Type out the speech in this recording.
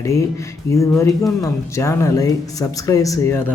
இது வரைக்கும் நம் சேனலை சப்ஸ்கிரைப் செய்யாத.